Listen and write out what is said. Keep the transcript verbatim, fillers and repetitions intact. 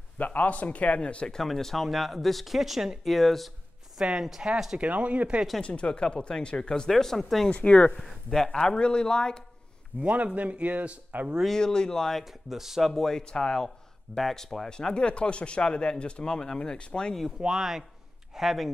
The awesome cabinets that come in this home. Now, this kitchen is fantastic, and I want you to pay attention to a couple things here, 'cause there's some things here that I really like. One of them is I really like the subway tile backsplash, and I'll get a closer shot of that in just a moment. I'm gonna explain to you why having